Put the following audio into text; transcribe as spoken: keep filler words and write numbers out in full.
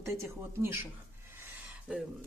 Этих вот нишах.